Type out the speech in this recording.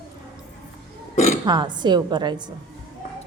हां, सेव्ह करायचं.